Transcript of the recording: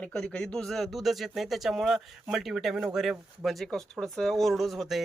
आणि कधी कधी दूधच येत नाही, त्याच्यामुळं मल्टीव्हिटॅमिन वगैरे म्हणजे कसं थोडंसं ओव्हरडोज होतं.